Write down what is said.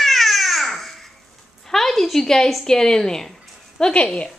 How did you guys get in there? Look at you.